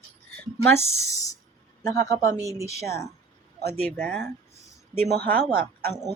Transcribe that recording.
Mas nakakapamili siya. O, di ba? Di mo hawak ang